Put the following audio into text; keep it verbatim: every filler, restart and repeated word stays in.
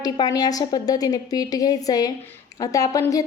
पाणी अशा पद्धतीने पीठ घ्यायचं आहे. आता आपण घेत.